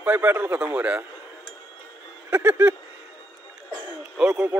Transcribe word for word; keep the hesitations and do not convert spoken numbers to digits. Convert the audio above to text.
भाई पेट्रोल खत्म हो रहा है। और कौन कौन?